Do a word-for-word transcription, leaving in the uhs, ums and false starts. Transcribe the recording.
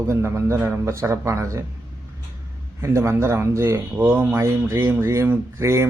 இந்த மந்திரம் ரொம்ப சிறப்பானது. இந்த மந்திரம் வந்து ஓம் ஐம் ரீம் ரீம் க்ரீம்.